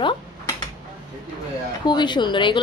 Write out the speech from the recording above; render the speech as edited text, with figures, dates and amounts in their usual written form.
খুবই সুন্দর। এগুলো।